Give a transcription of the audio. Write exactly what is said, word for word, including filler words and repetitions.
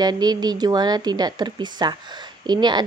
Jadi dijualnya tidak terpisah. Ini.